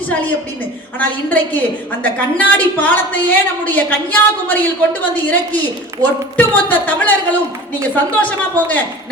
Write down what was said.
புத்திசாலி அப்படின்னு. ஆனால் இன்றைக்கு அந்த கண்ணாடி பாலத்தையே நம்முடைய கன்னியாகுமரியில் கொண்டு வந்து இறக்கி ஒட்டுமொத்த தமிழர்களும் நீங்க சந்தோஷமா போங்க.